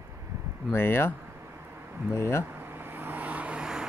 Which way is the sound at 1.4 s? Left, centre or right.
Right.